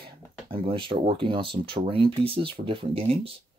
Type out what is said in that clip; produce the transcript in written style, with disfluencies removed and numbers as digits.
I'm going to start working on some terrain pieces for different games.